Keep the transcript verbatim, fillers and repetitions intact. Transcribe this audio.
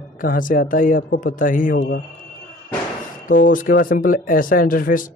कहाँ से आता है ये आपको पता ही होगा। तो उसके बाद सिंपल ऐसा इंटरफेस।